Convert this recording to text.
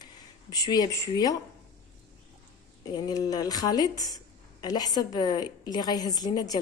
بشوية بشوية، يعني الخليط على حسب اللي غيهز لينا ديال.